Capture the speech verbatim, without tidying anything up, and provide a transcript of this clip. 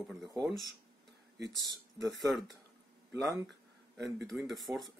Open the holes. It's the third plank and between the fourth.